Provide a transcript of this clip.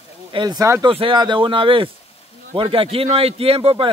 El salto sea de una vez, porque aquí no hay tiempo para